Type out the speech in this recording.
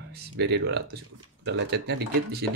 Siberia 200. Udah lecetnya dikit di sini.